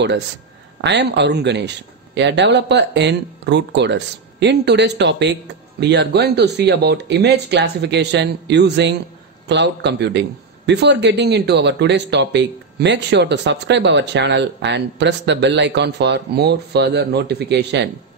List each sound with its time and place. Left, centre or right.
0.7 s speech: right